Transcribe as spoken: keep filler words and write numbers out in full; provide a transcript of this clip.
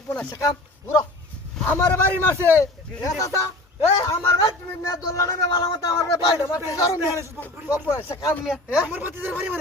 না সেকাম পুরো আমার বাড়ি মারছে। এ চাচা, এ আমার বাড়ি তুমি মেয়ে দোল্লা নামে মালা মতো আমার বাড়ি মারছে। সরম সব সেকাম মিয়া। আমার বাতিজার বাড়ি।